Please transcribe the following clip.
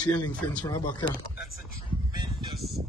Chain link fence from the back here. That's a tremendous.